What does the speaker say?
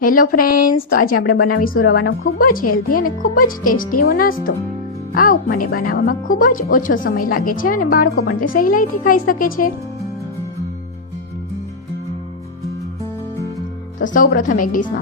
Hello friends, તો આજે આપણે બનાવીશું રવાનો ખૂબ જ હેલ્ધી અને ખૂબ જ ટેસ્ટી એવો નાસ્તો. આ ઉપમાને બનાવવામાં ખૂબ જ ઓછો સમય લાગે છે અને બાળકો પણ તે સહેલાઈથી ખાઈ શકે છે. તો સૌપ્રથમ એક ડીશમાં